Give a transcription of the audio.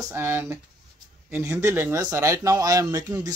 And in Hindi language. Right now I am making this.